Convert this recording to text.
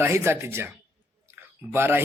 जातीच्या 12.